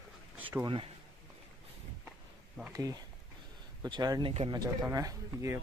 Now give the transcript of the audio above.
Stone है। बाकी कुछ ऐड नहीं करना चाहता मैं। ये।